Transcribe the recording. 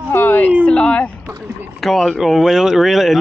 Oh, it's life. Come on, well, reel it in.